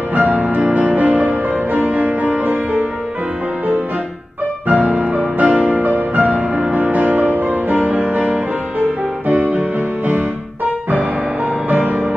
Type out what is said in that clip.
(no speech)